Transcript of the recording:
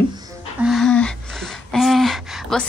Você.